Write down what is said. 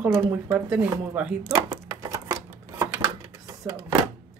Color muy fuerte ni muy bajito. So,